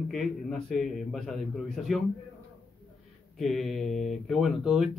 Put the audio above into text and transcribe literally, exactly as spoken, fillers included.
Que nace en base a la improvisación, que, que bueno, todo esto.